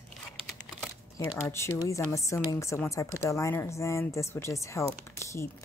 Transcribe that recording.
Here are Chewies. I'm assuming so once I put the aligners in, this would just help keep